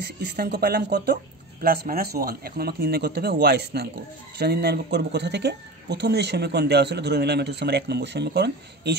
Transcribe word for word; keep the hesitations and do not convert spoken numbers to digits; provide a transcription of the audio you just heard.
স্থানাঙ্ক পেলাম কত? Plus minus one. এখন আমাকে নির্ণয় করতে হবে ওয়াই স্থানাঙ্ক। সেটা নির্ণয় করবো কোথা থেকে? প্রথমে যে সমীকরণ দেওয়া ছিল, ধরে নিলাম এটা হচ্ছে আমার এক নম্বর সমীকরণ। এই।